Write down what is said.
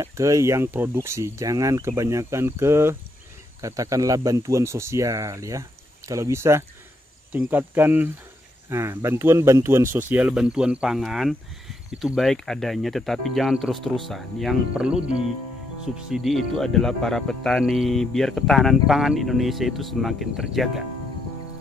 Ke yang produksi, jangan kebanyakan ke katakanlah bantuan sosial ya. Kalau bisa tingkatkan bantuan-bantuan sosial, bantuan pangan itu baik adanya, tetapi jangan terus-terusan. Yang perlu disubsidi itu adalah para petani, biar ketahanan pangan Indonesia itu semakin terjaga.